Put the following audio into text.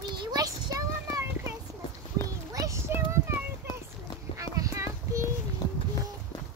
We wish you a Merry Christmas. We wish you a Merry Christmas and a Happy New Year.